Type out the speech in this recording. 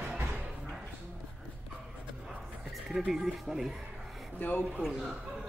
It's gonna be really funny. No, Corey.